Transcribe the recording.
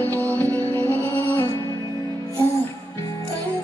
Yeah.